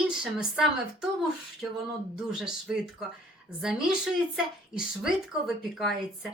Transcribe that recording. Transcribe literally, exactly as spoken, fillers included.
Іншими саме в тому, що воно дуже швидко замішується і швидко випікається.